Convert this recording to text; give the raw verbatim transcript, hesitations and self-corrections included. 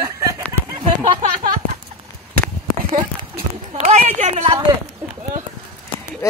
ওই যে লাভ দে।